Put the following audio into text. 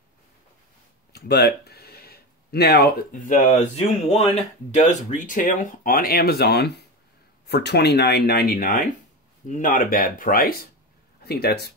But now, the Xoom 1 does retail on Amazon for $29.99. Not a bad price. I think that's